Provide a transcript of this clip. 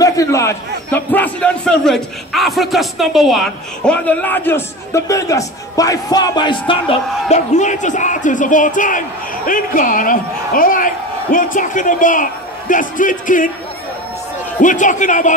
Making large, the president favorite, Africa's number one, one of the largest, the biggest, by far by standard, the greatest artist of all time in Ghana. All right, we're talking about the Street King. We're talking about.